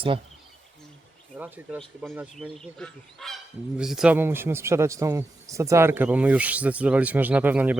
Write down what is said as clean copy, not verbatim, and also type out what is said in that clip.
Raczej teraz chyba na zimę nikt nie kupi. Wiecie co, bo musimy sprzedać tą sadzarkę, bo my już zdecydowaliśmy, że na pewno nie